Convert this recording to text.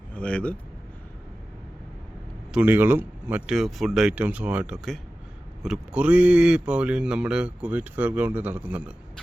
അതായത് തുണികളും മറ്റ് ഫുഡ് ഐറ്റംസുമായിട്ടൊക്കെ ഒരു കുറേ പവലിയൻ നമ്മുടെ കുവൈറ്റ് ഫെയർ ഗ്രൗണ്ടിൽ നടക്കുന്നുണ്ട്.